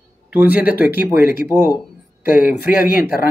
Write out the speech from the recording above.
Tú enciendes tu equipo y el equipo te enfría bien, te arranca.